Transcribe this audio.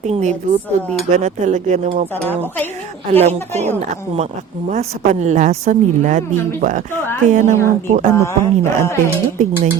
Niluto, di ba, na talaga naman Sarap. po O, kainin, kain na kayo. alam ko na akmang-akma sa panlasa nila, di ba? Kaya naman po, ano pang inaantay nyo, tignan.